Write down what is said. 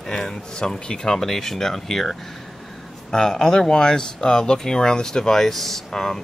And some key combination down here. Otherwise, looking around this device,